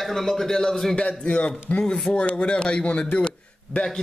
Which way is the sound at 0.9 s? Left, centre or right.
Left.